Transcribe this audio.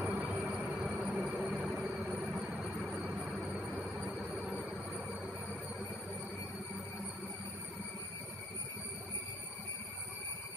(no speech)